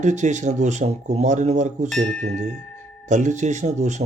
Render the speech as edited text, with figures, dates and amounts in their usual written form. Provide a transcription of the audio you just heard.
తండ్రి చేసిన దోషం కుమారుని వరకు చేరుతుంది, తల్లి చేసిన దోషం.